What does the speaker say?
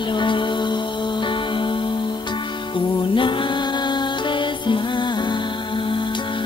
Una vez más.